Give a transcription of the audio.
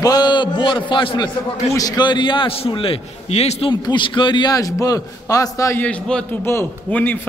Bă, borfașule, pușcăriașule, ești un pușcăriaș, bă, asta ești, bă, tu, bă, un.